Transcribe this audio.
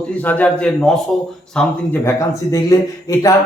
34,900 something যে vacancy দেখলে, এটার।